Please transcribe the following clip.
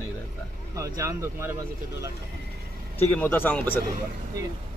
नहीं रहता। और जान दो, तुम्हारे पास इतने 2 लाख का। ठीक है, मैं उधर से आऊँगा, पैसा दूंगा। ठीक है।